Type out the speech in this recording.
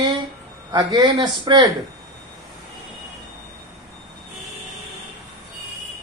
Again spread.